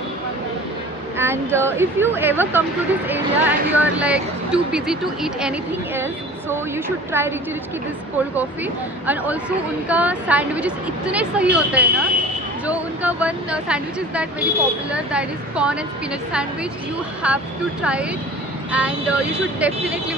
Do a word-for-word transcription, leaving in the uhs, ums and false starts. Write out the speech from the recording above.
And uh, if you ever come to this area and you are like too busy to eat anything else, so you should try Richie Rich की this cold coffee. And also उनका sandwiches इतने सही होते हैं ना, जो उनका one sandwich is that very popular, that is corn and spinach sandwich. You have to try it and you should definitely.